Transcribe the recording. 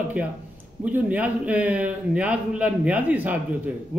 क्या, वो जो नियाजुल्लाह नियाज़ी साहब जो थे, वो।